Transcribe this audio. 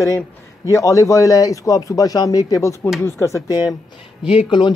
करें। ये olive oil है, इसको आप सुबह शाम में 1 table spoon use कर सकते हैं। ये कलौंजी।